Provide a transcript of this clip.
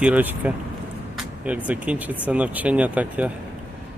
Ірочка. Як закінчиться навчання, так я.